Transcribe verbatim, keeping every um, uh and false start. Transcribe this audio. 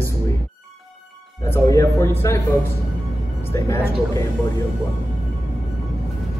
Week. That's all we have for you tonight, folks. Stay magical, Camp Bodyokwa.